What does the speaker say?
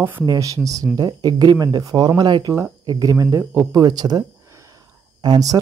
Of നേഷൻസിന്റെ agreement, ഫോർമലായിട്ടുള്ള agreement ഒപ്പുവെച്ചത്? Answer.